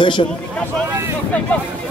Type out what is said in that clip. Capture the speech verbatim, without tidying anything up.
Possession.